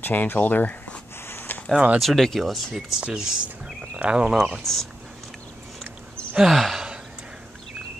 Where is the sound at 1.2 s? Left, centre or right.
Left.